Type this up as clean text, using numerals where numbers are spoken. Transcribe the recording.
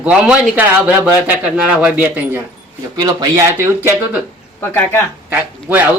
ગોમ હોય નીકળે, આ બધા બળતા કરનારા હોય બે ત્રણ જણા. જો પેલો ભાઈ આવ્યો તો એવું જ કહેતો હતો. પણ કાકા, કોઈ આવું.